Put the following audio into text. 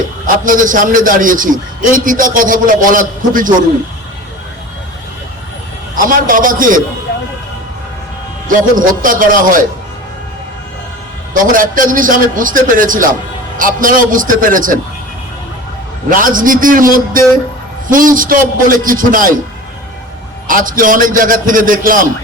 আপনাদের সামনে দাঁড়িয়েছি। এই তিতা কথাগুলো বলা খুবই জরুরি। আমার বাবাকে যখন হত্যা করা হয়, তখন একটা জিনিস আমি বুঝতে পেরেছিলাম, আপনারাও বুঝতে পেরেছেন, রাজনীতির মধ্যে ফুল স্টপ বলে কিছু নাই। আজকে অনেক জায়গা থেকে দেখলাম।